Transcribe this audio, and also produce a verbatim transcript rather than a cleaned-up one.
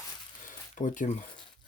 Потім.